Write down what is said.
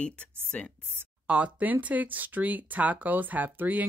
8 cents. Authentic street tacos have 3